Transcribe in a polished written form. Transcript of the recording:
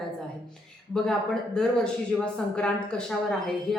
आहे. बघा, आपण दरवर्षी जेव्हा संक्रांत कशावर आहे हे.